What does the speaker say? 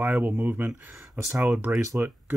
Reliable movement, a solid bracelet, good.